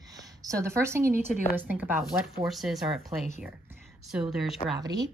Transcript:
So the first thing you need to do is think about what forces are at play here. So there's gravity.